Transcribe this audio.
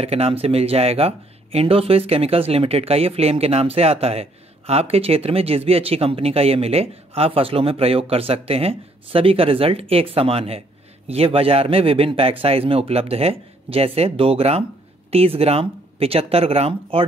के नाम से मिल जाएगा। Indo Swiss chemicals limited का ये फ्लेम के नाम से आता है। आपके क्षेत्र में जिस भी अच्छी कंपनी का ये मिले आप फसलों में प्रयोग कर सकते हैं। सभी का रिजल्ट एक समान है। ये बाजार में विभिन्न पैक साइज में उपलब्ध है, जैसे 2 ग्राम, 30 ग्राम, 75 ग्राम और।